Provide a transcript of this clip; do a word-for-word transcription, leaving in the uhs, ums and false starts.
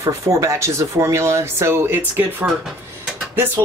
For four batches of formula, so it's good for, this will